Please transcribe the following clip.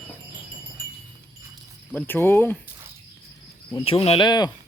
บนชุง บนชุงหน่อยเร็ว